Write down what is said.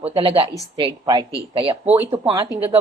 Po talaga is third party. Kaya po ito po ang ating gagawin.